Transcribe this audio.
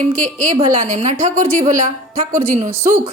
કેમ કે એ ભલા ને એમના ઠાકોરજી ભલા, ઠાકોરજીનું સુખ.